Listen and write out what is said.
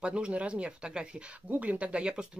Под нужный размер фотографии. Гуглим тогда, я просто